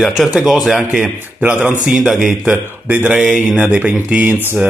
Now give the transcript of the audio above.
A certe cose anche della Transsyndicate, dei Drain, dei Paintings.